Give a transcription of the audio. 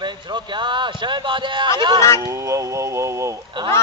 Zurück, ja, schön war der. Ja. Oh.